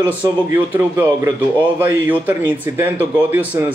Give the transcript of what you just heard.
S ovog jutra u Beogradu. Ovaj jutarnji incident dogodio se na